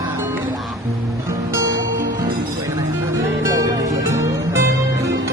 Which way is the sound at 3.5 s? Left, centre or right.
Right.